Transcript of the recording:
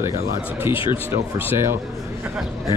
They got lots of t-shirts still for sale.